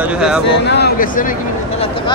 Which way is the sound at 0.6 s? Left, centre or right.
Left.